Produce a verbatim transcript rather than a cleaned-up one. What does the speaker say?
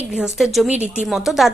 গৃহস্থের জমি রীতিমতো।